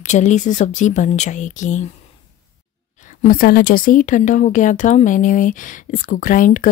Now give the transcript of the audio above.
जल्दी से सब्ज़ी बन जाएगी। मसाला जैसे ही ठंडा हो गया था मैंने इसको ग्राइंड कर